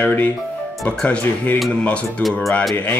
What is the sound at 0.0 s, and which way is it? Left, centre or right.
Speech, left.